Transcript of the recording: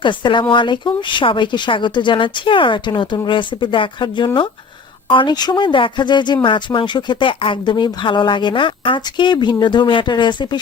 আসসালামু আলাইকুম, সবাইকে স্বাগত জানাচ্ছি আর একটা নতুন রেসিপি দেখার জন্য। অনেক সময় দেখা যায় যে মাছ মাংস খেতে একদমই ভালো লাগে না। আজকে ভিন্ন ধর্মী একটা রেসিপি।